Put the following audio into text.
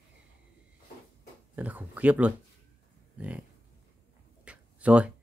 Rất là khủng khiếp luôn. Đấy. Rồi.